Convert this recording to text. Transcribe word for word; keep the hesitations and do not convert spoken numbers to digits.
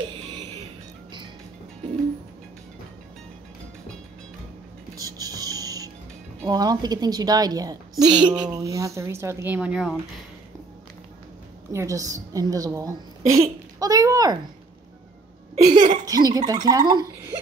Well, I don't think it thinks you died yet, so you have to restart the game on your own. You're just invisible. Oh, there you are! Can you get back down?